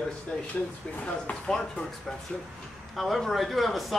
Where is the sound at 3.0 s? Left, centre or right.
Centre.